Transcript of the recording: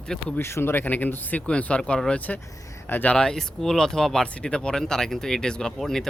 খুবই সুন্দর, এখানে কিন্তু সিকোয়েন্স ওয়ার্ক করা রয়েছে। যারা স্কুল অথবা ভার্সিটিতে পড়েন তারা কিন্তু এই ড্রেসগুলো নিতে।